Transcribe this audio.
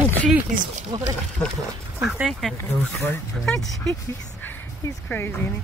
Jeez, boy. Man. Jeez. He's crazy, isn't he?